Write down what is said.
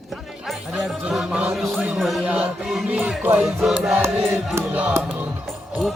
আরে একজন মানুষ হইয়া তুমি কয়জনারে দিলাম। ও।